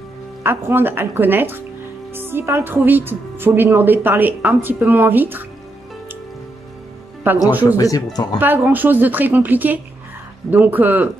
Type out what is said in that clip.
Apprendre à le connaître. S'il parle trop vite, faut lui demander de parler un petit peu moins vite. Pas grand-chose de très compliqué. Donc,